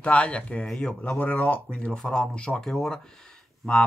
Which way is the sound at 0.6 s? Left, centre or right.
Centre.